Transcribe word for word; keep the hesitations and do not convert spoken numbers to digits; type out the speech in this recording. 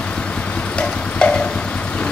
(no speech)